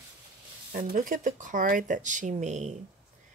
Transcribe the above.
And look at the card that she made.